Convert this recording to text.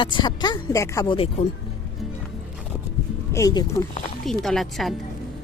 ছাদটা দেখাবো, দেখুন, এই দেখুন তিনতলার ছাদ।